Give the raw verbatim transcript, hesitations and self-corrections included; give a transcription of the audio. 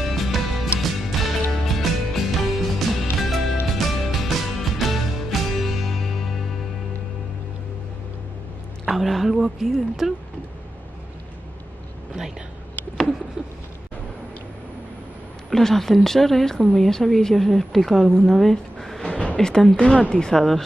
¿Habrá algo aquí dentro? No hay nada. Los ascensores, como ya sabéis, ya os he explicado alguna vez, están tematizados.